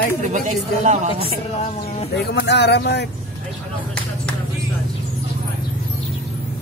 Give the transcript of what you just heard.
Extra lamang. Extra lamang. Dai ko man aram ay.